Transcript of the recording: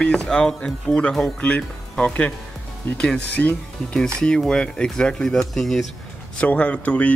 Piece out and pull the whole clip. Okay, you can see where exactly that thing is. So hard to reach.